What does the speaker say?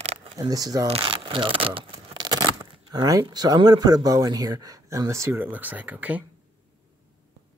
And this is all Velcro. All right, so I'm going to put a bow in here and let's see what it looks like, okay?